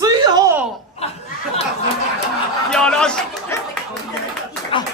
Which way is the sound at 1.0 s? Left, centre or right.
Centre.